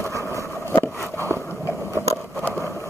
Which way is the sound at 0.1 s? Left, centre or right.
Left.